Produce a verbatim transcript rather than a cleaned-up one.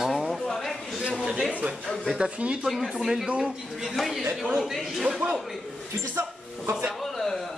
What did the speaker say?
Et t'as fini toi de nous tourner le dos? Eh, Polo, oh, Polo, tu descends, on va faire.